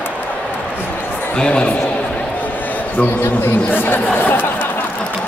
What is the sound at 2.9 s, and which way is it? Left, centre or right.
Speech, left.